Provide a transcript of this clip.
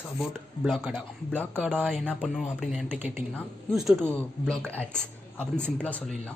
About பிளாக்கடா. பிளாக்காடா என்ன பண்ணும் அப்படின்னு என்கிட்ட கேட்டிங்கன்னா, used to black ads அப்படின்னு சிம்பிளாக சொல்லிடலாம்.